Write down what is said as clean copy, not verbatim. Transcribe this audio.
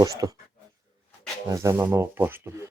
Пошту. Веземо на нову пошту.